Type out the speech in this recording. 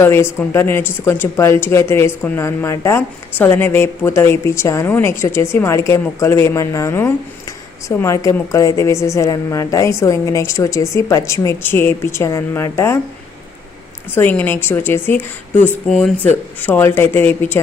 వేసుకుంటారు. నేను వచ్చేసి కొంచెం పలుచగా అయితే వేసుకున్నాను అనమాట. సో అలానే వేప పూత వేయించాను. నెక్స్ట్ వచ్చేసి మామిడికాయ ముక్కలు వేయమన్నాను. సో మామిడికాయ ముక్కలు అయితే వేసేసారనమాట. సో ఇంక నెక్స్ట్ వచ్చేసి పచ్చిమిర్చి వేయించాను అనమాట. సో ఇంక నెక్స్ట్ వచ్చేసి 2 స్పూన్స్ సాల్ట్ అయితే వేయించాను.